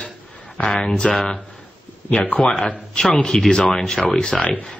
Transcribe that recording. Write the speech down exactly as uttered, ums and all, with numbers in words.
and uh, you know, quite a chunky design, shall we say.